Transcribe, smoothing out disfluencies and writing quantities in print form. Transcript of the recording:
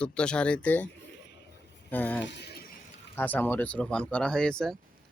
চতুর্থ সারিতে কাঁচামরিচ রোপণ করা হয়েছে।